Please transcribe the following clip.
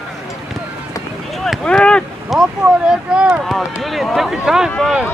Quick! Go for it, Edgar! Oh, Julian, take your time, bud.